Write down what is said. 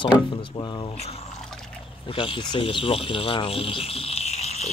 Siphon as well. You can actually see this rocking around.